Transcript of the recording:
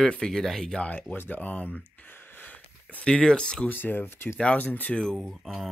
Favorite figure that he got was the theater exclusive 2002.